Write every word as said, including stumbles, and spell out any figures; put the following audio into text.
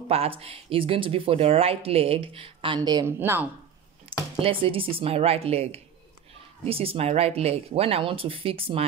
Part is going to be for the right leg. And um, now let's say this is my right leg. This is my right leg. When I want to fix my